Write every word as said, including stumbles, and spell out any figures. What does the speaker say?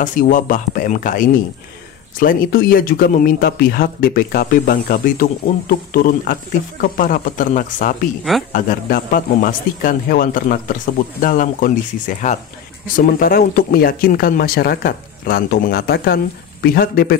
Wabah P M K ini. Selain itu, ia juga meminta pihak D P K P Bangka Belitung untuk turun aktif ke para peternak sapi Hah? Agar dapat memastikan hewan ternak tersebut dalam kondisi sehat. Sementara untuk meyakinkan masyarakat, Ranto mengatakan pihak D P